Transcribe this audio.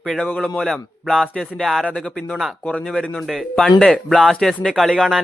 പിഴവുകളും മൂലം ബ്ലാസ്റ്റേഴ്സിന്റെ ആരാധക പിന്തുണ കുറഞ്ഞു വരുന്നുണ്ട്. പണ്ട് ബ്ലാസ്റ്റേഴ്സിന്റെ കളി കാണാൻ.